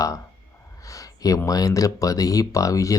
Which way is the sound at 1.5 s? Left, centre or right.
Left.